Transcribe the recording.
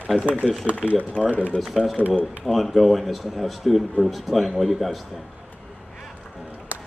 I think this should be a part of this festival ongoing, is to have student groups playing. What do you guys think?